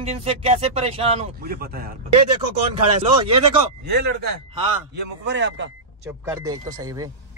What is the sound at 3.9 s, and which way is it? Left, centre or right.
Speech, right.